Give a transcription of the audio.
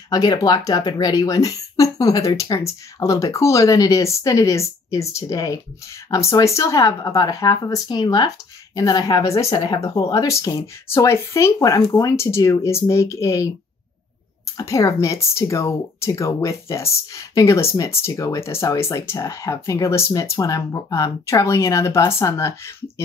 I'll get it blocked up and ready when the weather turns a little bit cooler than it is today. So I still have about a half of a skein left. And then I have, as I said, I have the whole other skein. So I think what I'm going to do is make a pair of mitts to go with this, fingerless mitts to go with this. I always like to have fingerless mitts when I'm traveling in on the bus on the